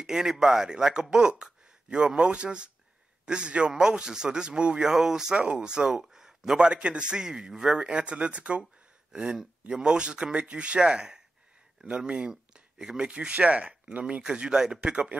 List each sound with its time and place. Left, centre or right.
0.0 s a man's voice: centre
6.7 s a man's voice: right
7.8 s a man's voice: right
10.8 s speech: centre
12.3 s speech: centre
13.3 s speech: right
14.2 s a man's voice: right